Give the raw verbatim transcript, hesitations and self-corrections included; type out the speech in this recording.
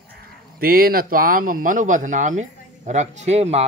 तेन त्वाम मनुबध्नामि रक्षे।